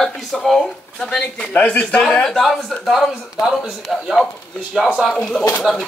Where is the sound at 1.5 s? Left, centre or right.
Left.